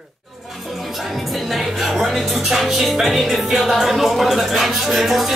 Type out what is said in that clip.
Running through trenches, bending the field, I don't know where the bench.